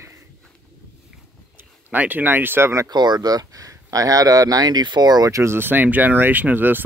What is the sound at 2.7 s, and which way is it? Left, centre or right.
Speech, right.